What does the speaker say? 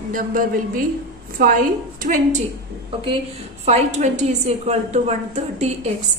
Number will be 520. Okay, 520 is equal to 130x.